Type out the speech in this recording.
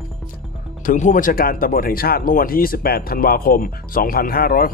ถึงผู้บัญชาการตำรวจแห่งชาติเมื่อวันที่ 28 ธันวาคม